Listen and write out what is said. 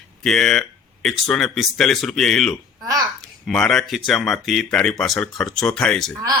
કે 145 રૂપિયા હીલું. હા. મારા ખીચામાંથી તારી પાછળ ખર્ચો થાય છે. હા.